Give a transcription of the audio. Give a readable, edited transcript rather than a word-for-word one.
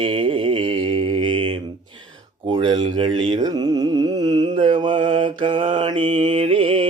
குழல்கள் இருந்தவா காணீரே.